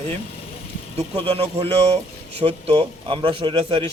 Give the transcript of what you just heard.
দুঃখজনক হলেও সত্য, আমরা স্বৈরাচারী।